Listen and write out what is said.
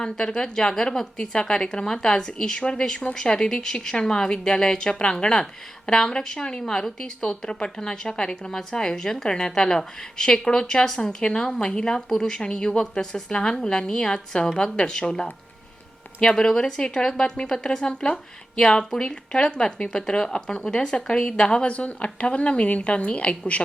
अंतर्गत जागर भक्तीचा कार्यक्रमात आज ईश्वर देशमुख शारीरिक शिक्षण महाविद्यालयाच्या प्रांगणात रामरक्षा आणि मारुती स्तोत्र पठणाच्या कार्यक्रमाचं आयोजन करण्यात आलं. शेकडोच्या संख्येनं महिला, पुरुष आणि युवक तसंच लहान मुलांनी यात सहभाग दर्शवला. याबरोबरच हे ठळक बातमीपत्र संपलं. या पुढील ठळक बातमीपत्र आपण उद्या सकाळी 10 वाजून 58 मिनिटांनी ऐकू शकता.